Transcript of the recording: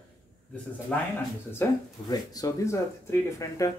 This is a line and this is a ray. So these are the three different